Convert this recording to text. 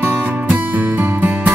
(no speech)